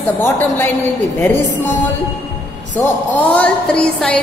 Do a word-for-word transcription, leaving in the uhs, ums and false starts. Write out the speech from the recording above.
The bottom line will be very small. So all three sides.